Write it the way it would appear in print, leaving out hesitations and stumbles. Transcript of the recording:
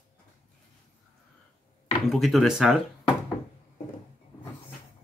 Un poquito de sal.